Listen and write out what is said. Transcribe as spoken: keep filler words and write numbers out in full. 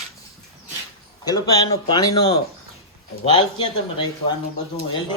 Hello ભાઈ, આનો પાણીનો વાલ ક્યાં તમે રાખ્યો? આનું બધું હેલ્ધી.